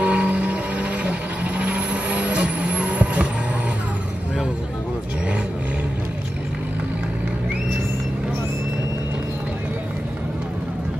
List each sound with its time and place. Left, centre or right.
0.0 s vehicle: right